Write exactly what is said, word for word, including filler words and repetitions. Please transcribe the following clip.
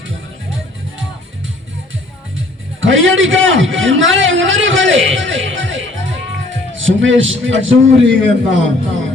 കൈയടിക്കാം, എന്നാലേ ഉണരു കളി. സുമേഷ് അടൂരി എന്ന.